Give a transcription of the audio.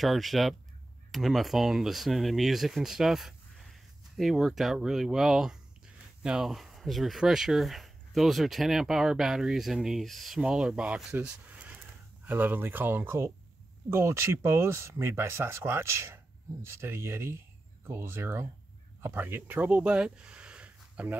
Charged up in my phone, listening to music and stuff. They worked out really well. Now, as a refresher, those are 10 amp hour batteries in these smaller boxes. I lovingly call them gold cheapos, made by Sasquatch instead of Yeti, Goal Zero. I'll probably get in trouble, but I'm not.